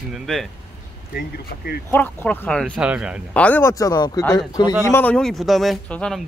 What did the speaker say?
있는데 개인기로 깎일 호락호락할 사람이 아니야. 안 해봤잖아. 그러니까 아니야, 그러면 2만 원 형이 부담해. 저 사람.